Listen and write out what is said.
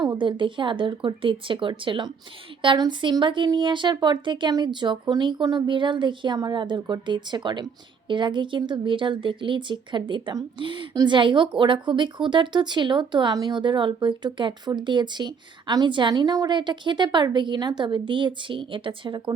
ওদের দেখে আদর করতে ইচ্ছে করছিল, কারণ সিম্বাকে নিয়ে আসার পর থেকে আমি যখনই কোনো বিড়াল দেখি আমার আদর করতে ইচ্ছে করে। এর আগে কিন্তু বিড়াল দেখলেই চিৎকার দিতাম। যাই হোক, ওরা খুবই ক্ষুধার্ত ছিল, তো আমি ওদের অল্প একটু ক্যাট ফুড দিয়েছি। আমি জানি না ওরা এটা খেতে পারবে কি না, তবে দিয়েছি। এটা ছাড়া কোনো